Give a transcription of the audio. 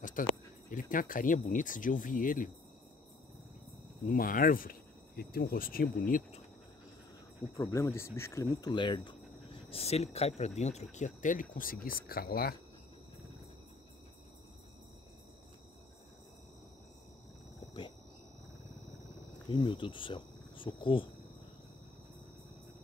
Ele tem uma carinha bonita. Esse dia eu vi ele numa árvore. Ele tem um rostinho bonito. O problema desse bicho é que ele é muito lerdo. Se ele cai pra dentro aqui, até ele conseguir escalar. O pé. Ih, meu Deus do céu. Socorro.